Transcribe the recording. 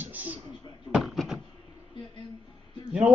You know